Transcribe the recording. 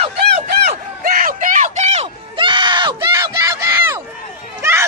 Go, go, go, go, go, go, go, go, go, go! Go,